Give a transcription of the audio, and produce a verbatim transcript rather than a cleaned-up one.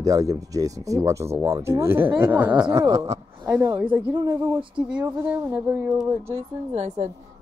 Dad, I give it to Jason because he watches a lot of T V. He wants a big one too. I know. He's like, you don't ever watch T V over there whenever you're over at Jason's? And I said,